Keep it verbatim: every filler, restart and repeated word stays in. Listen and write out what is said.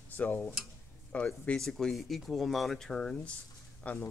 So uh, basically equal amount of turns on those.